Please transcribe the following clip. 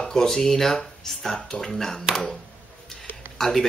Qualcosina sta tornando. A livello